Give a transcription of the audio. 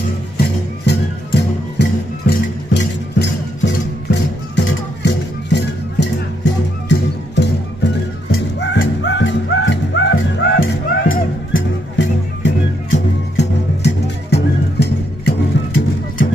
(no speech)